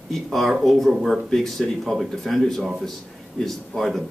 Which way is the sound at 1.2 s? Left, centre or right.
Centre.